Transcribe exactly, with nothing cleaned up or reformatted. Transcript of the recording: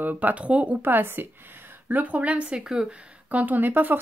Pas trop ou pas assez. Le problème, c'est que quand on n'est pas forcément